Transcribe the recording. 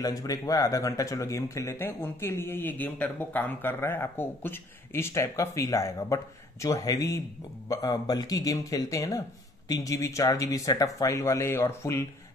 Lunch break हुआ है, आधा घंटा चलो गेम खेल लेते हैं, उनके लिए ये गेम टर्बो काम कर रहा है, आपको कुछ इस टाइप का फील आएगा। बट जो हैवी बल्कि गेम खेलते हैं ना, 3 GB 4 GB setup file वाले और फुल